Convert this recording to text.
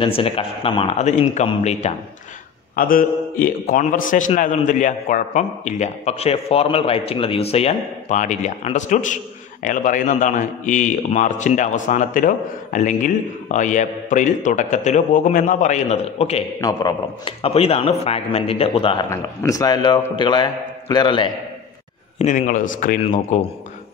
സെൻറ്റൻസിന്റെ കഷ്ണമാണ്, അത് ഇൻകംപ്ലീറ്റ് ആണ്. അത് ഈ കോൺവെർസേഷനിലായതുകൊണ്ട് എന്തില്ല, കുഴപ്പം ഇല്ല. പക്ഷേ ഫോർമൽ റൈറ്റിങ്ങിൽ അത് യൂസ് ചെയ്യാൻ പാടില്ല. അണ്ടർസ്റ്റുഡ്? അയാൾ പറയുന്നത് എന്താണ്? ഈ മാർച്ചിന്റെ അവസാനത്തിലോ അല്ലെങ്കിൽ ഏപ്രിൽ തുടക്കത്തിലോ പോകുമെന്നാണ് പറയുന്നത്. Okay, no problem. അപ്പോൾ ഇതാണ് ഫ്രാഗ്മെൻറ്റിന്റെ ഉദാഹരണങ്ങൾ. മനസ്സിലായല്ലോ കുട്ടികളെ? ക്ലിയർ അല്ലേ? ഇനി നിങ്ങൾ സ്ക്രീനിൽ നോക്കൂ.